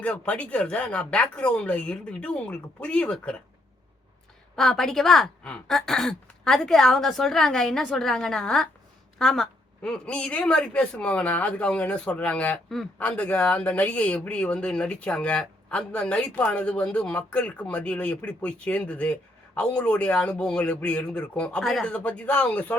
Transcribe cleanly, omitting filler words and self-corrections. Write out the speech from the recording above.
படிக்கிறத நான் பேக்ரவுண்டில் இருந்துக்கிட்டு உங்களுக்கு புரிய வைக்கிறேன். படிக்கவா? ம். அதுக்கு அவங்க சொல்றாங்க, என்ன சொல்றாங்கன்னா, ஆமா. நீ இதே மாதிரி பேசுமாங்கண்ணா. அதுக்கு அவங்க என்ன சொல்றாங்க, அந்த நடிகை எப்படி வந்து நடிச்சாங்க, அந்த நடிப்பானது வந்து மக்களுக்கு மத்தியில் எப்படி போய் சேர்ந்தது, அவங்களுடைய அனுபவங்கள் எப்படி இருந்திருக்கும் அப்படின்றத பற்றி தான் அவங்க சொல்ல.